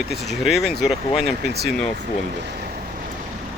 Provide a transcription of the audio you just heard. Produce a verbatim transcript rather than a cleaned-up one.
Тисяч гривень з урахуванням пенсійного фонду.